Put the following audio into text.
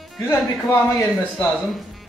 Güzel bir kıvama gelmesi lazım.